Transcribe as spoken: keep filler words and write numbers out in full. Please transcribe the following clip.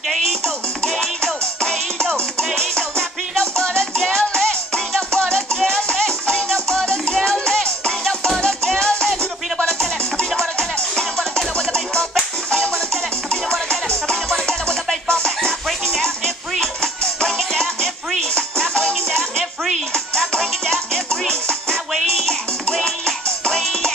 There you go, there you go, there you go, there you go. Now peanut butter jelly, peanut butter jelly, peanut butter jelly, peanut butter jelly, peanut butter jelly, peanut butter jelly, peanut butter jelly with a baseball bat. Peanut butter jelly, peanut butter jelly, peanut butter jelly with a baseball bat. Now break it down and freeze, break it down and freeze. Now break it down and freeze. Now break it down and freeze. Now way yeah, way yeah, way yeah.